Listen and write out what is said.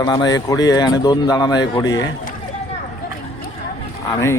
जणांना एक होडी आहे आणि दोन जणांना एक होडी आहे. आम्ही.